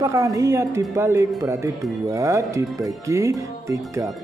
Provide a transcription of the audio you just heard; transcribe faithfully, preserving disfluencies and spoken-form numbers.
Kan? Iya, dibalik, berarti dua dibagi tiga.